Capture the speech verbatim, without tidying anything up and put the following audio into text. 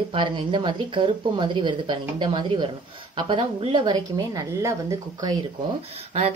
பாருங்க, இந்த மாதிரி கருப்பு மாதிரி வருது பாருங்க, இந்த மாதிரி வரணும். அப்பதான் உள்ள வரைக்குமே நல்லா வந்து குக் ஆகிருக்கும்.